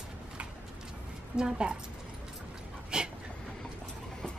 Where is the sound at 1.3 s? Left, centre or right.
Right.